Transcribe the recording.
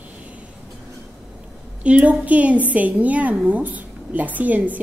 Lo que enseñamos, la ciencia,